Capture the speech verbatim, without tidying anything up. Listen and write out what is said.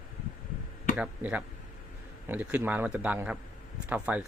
นี่ครับนี่ครับ มันจะขึ้นมาแล้วมันจะดังครับ ถ้าไฟ